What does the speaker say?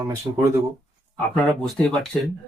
Machine করে দেবো। আপনারা বুঝতেই পারছেন।